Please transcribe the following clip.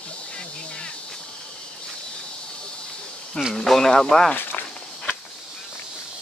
បងនៅអត់បា។